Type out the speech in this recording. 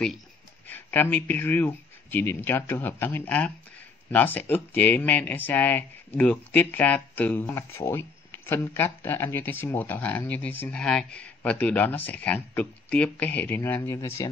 Tụy. Ramipril chỉ định cho trường hợp tăng huyết áp. Nó sẽ ức chế men ACE được tiết ra từ mạch phổi, phân cắt angiotensin 1 tạo thành angiotensin 2 và từ đó nó sẽ kháng trực tiếp cái hệ renin angiotensin.